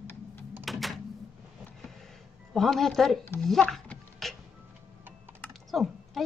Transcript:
Och han heter Jack. Så, hej.